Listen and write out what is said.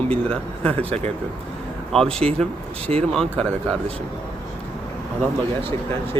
Bin lira. Şaka yapıyorum. Abi şehrim Ankara be kardeşim. Adam da gerçekten şey.